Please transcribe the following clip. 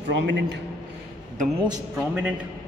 The most prominent